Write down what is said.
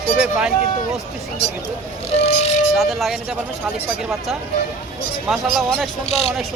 খুবই ফাইন কিন্তু, অতি সুন্দর কিন্তু, যাদের লাগিয়ে নিতে পারবেন শালিক পাখির বাচ্চা। মাশাআল্লাহ অনেক সুন্দর, অনেক।